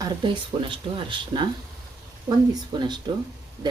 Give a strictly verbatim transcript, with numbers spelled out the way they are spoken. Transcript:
ಅರ್ಧ ಸ್ಪೂನಷ್ಟು ಅರಿಶಿನ, ಒಂದು ಸ್ಪೂನಷ್ಟು.